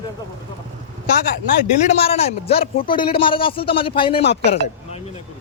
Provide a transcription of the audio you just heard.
का काय नाही, डिलीट मारा. नाही, जर फोटो डिलीट मारायचा असेल तर माझी फाईन नाही माफ करा साहेब. नाही, मी नाही करू.